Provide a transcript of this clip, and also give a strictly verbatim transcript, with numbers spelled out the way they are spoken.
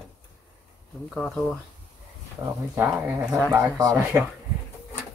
Cũng co thua. Phải xả hết ba kho đó.